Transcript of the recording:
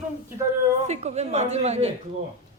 좀 기다려요. 세코 맨 마지막에. 그거.